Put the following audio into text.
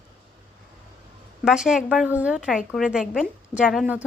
বাসায় একবার হলেও ট্রাই করে দেখবেন। যারা নতুন।